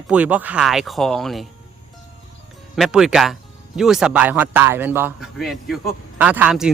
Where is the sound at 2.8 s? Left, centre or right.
Centre.